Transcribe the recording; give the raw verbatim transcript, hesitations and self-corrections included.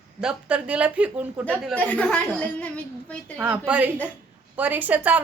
दप्तर दिलं फेकून, कुठं दिलं दप्तर कोणास ठाऊक. आणलं नाही मी. मैत्रिणीकडे हा परी दिलं. परीक्षा चालू.